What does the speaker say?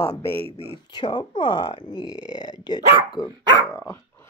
On, baby. Come on. Yeah, that's a good girl.